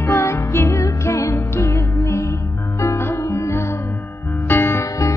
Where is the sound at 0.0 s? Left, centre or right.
Left.